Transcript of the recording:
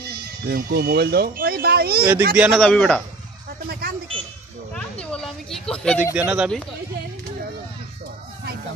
Mobile দাও। এদিক দিয়ে না যাবি বেটা, এদিক দিয়ে না যাবি।